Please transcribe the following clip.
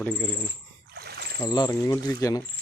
ഇവിടെയും കയറിയിരിക്കണം. വെള്ളം ഇറങ്ങിക്കൊണ്ടിരിക്കുകയാണ്.